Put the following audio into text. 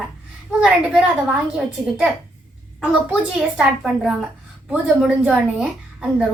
இவங்க ரெண்டு பேரும் அதை வாங்கி வச்சுக்கிட்டு அவங்க பூஜையை ஸ்டார்ட் பண்ணுறாங்க. பூஜை முடிஞ்சோடனே அந்த